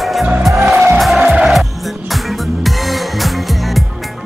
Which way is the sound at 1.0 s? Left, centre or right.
Centre.